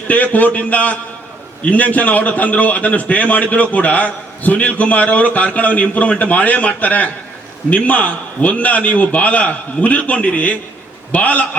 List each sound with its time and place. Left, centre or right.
0.1 s a man's voice: left